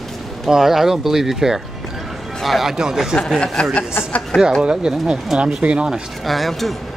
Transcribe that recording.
I don't believe you care. I don't. That's just being courteous. Yeah, well, you know, hey, and I'm just being honest. I am too.